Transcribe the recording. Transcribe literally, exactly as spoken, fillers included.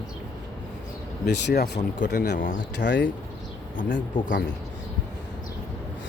বেশি আপন করে নেওয়াটাই অনেক বোকামি।